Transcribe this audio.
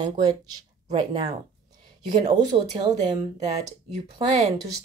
Language right now. You can also tell them that you plan to